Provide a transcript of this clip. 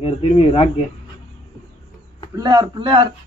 திரும்பி ராக்கு. பிள்ளையார் பிள்ளையார்.